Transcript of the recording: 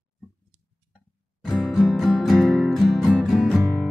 (no speech)